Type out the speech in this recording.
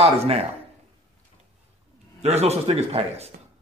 is now. There is no such thing as past.